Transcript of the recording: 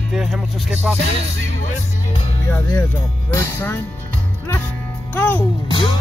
The Hamilton Skate Park. We are there, the road sign. Let's go!